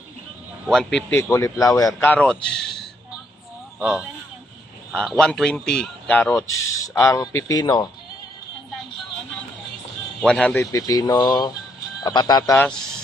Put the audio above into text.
150 cauliflower. Carrots. Oh. 120 carrots. Ang pipino. 100 pipino. Patatas.